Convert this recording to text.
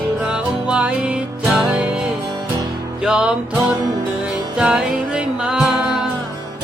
เราไว้ใจ ยอมทนเหนื่อยใจเรื่อยมา